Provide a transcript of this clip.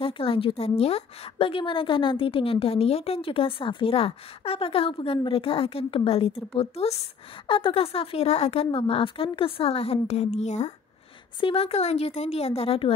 Kelanjutannya, bagaimanakah nanti dengan Dania dan juga Safira? Apakah hubungan mereka akan kembali terputus? Ataukah Safira akan memaafkan kesalahan Dania? Simak kelanjutan di antara dua.